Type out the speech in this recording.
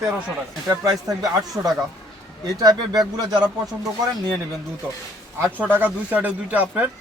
1300 টাকা। এটা প্রাইস থাকবে 800 টাকা। এই টাইপের ব্যাগগুলো যারা পছন্দ করেন নিয়ে নেবেন দ্রুত। 800 টাকা, দুই সাইডে দুইটা আপনার।